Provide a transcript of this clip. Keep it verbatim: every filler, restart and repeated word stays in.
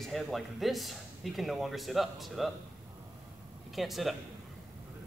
His head like this, he can no longer sit up. Sit up. He can't sit up.